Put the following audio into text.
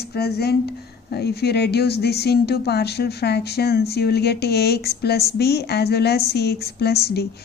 Present, if you reduce this into partial fractions, you will get ax plus b as well as cx plus d.